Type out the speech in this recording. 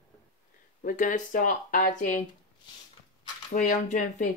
We're going to start adding 350.